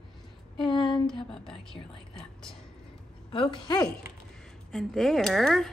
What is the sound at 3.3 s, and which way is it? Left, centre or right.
Speech, centre.